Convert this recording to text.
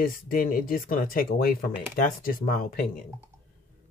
Then it's just going to take away from it. That's just my opinion.